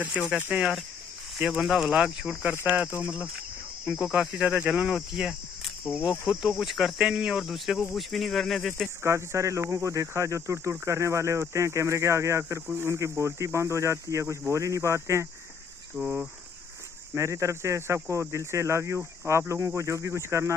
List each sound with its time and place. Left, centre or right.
0.3 s speech: right
1.6 s speech: centre
2.6 s speech: centre
9.0 s speech: right
16.0 s speech: centre
17.1 s speech: right